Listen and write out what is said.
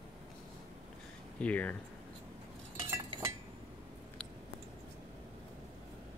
Here.